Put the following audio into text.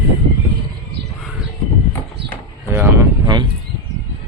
હવે આમ આમ.